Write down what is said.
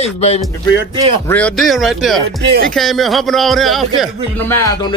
Baby. The real deal. Real deal right there. Real deal. He came here humping all there. I don't care. The original miles on.